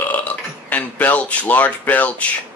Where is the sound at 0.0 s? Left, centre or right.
Left.